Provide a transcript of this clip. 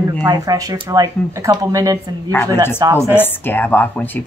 Apply pressure for like a couple minutes, and usually that stops it. Pulled the scab off when she